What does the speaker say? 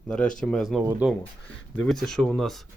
Нарешті ми знову вдома. Дивіться, що у нас.